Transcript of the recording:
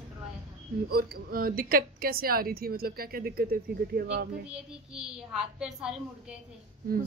करवाया था। और दिक्कत कैसे आ रही थी, मतलब क्या क्या दिक्कतें थी गठिया में? दिक्कत ये थी कि हाथ पैर सारे मुड़ गए थे।